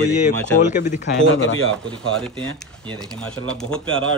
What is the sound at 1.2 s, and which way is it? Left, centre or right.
Speech, left.